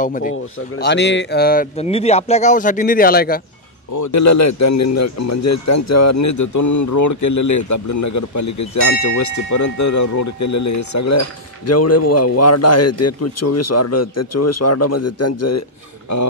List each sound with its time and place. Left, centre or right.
0.0 s speech: left
3.9 s a man's voice: left